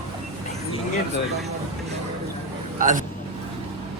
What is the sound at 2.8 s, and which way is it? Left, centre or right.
Speech, right.